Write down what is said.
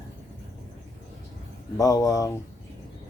Bawang.